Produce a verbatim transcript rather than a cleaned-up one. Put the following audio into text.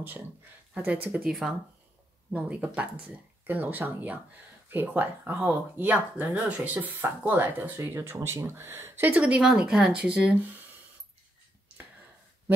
程，它在这个地方弄了一个板子，跟楼上一样可以换，然后一样冷热水是反过来的，所以就重新。所以这个地方你看，其实。没。